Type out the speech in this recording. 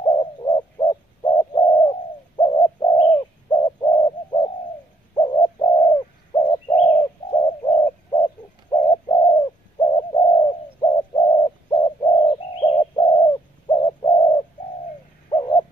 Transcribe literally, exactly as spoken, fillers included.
(no speech)